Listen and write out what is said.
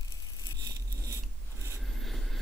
(no speech)